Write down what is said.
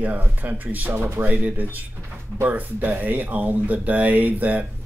Country celebrated its birthday on the day that